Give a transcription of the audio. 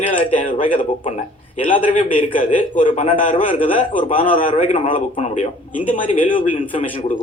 17,500 ரூபாய்க்கு அதை புக் பண்ணேன். எல்லா தடவையும் இப்படி இருக்காது. ஒரு 12,000 ரூபாய் இருக்கிறத ஒரு 11,000 ரூபாய்க்கு நம்மளால புக் பண்ண முடியும். இந்த மாதிரி வேல்யூபிள் இன்ஃபர்மேஷன் கொடுக்கும்.